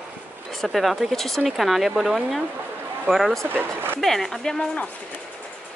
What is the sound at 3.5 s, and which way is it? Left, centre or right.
Speech, right.